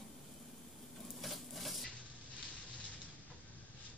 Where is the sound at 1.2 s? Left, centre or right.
Centre.